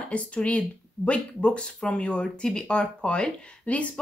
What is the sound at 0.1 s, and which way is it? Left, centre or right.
Speech, left.